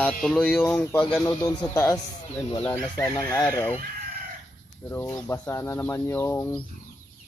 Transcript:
Tuloy yung pag ano doon sa taas. Then wala na sanang araw. Pero basa na naman yung